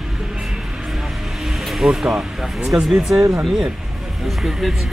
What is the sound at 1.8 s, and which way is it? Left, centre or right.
Speech, centre.